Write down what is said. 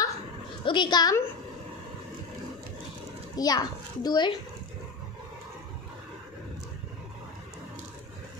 Okay, come. Yeah, do it.